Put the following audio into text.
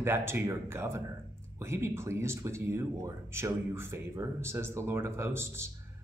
That to your governor. Will he be pleased with you or show you favor, says the Lord of hosts?